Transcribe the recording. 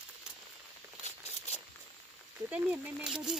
Kuv tej niag me me dog dig.